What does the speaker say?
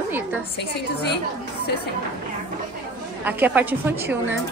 Bonita. 660. Aqui é a parte infantil, né?